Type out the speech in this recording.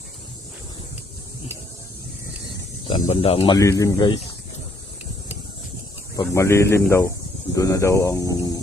Saan banda ang malilim, guys? Pag malilim daw, doon na daw ang